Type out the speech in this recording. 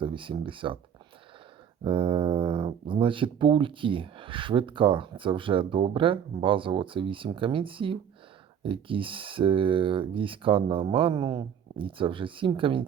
380. Значить, по ульті швидка — це вже добре. Базово це 8 камінців. Якісь війська на ману, і це вже 7 камінців.